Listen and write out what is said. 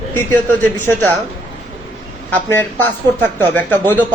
তৃতীয়ত যে বিষয়টা, আপনার পাসপোর্ট থাকতে হবে, একটা বৈধ।